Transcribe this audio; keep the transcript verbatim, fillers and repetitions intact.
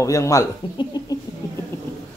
Bien mal.